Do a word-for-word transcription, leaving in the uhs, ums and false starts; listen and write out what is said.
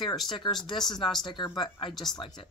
Favorite stickers. This is not a sticker, but I just liked it.